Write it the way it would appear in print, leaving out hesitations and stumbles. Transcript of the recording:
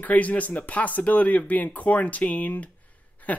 Craziness and the possibility of being quarantined.